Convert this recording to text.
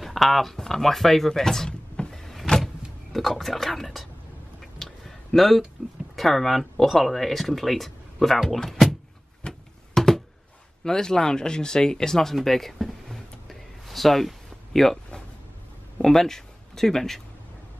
My favourite bit, the cocktail cabinet. No caravan or holiday is complete without one. Now this lounge, as you can see, it's nice and big. So you got one bench, two bench.